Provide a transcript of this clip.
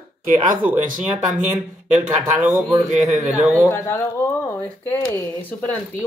Que Azu enseña también el catálogo, sí, porque desde luego... El catálogo es que es súper antiguo.